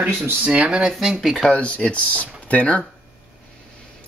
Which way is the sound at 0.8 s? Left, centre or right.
Centre.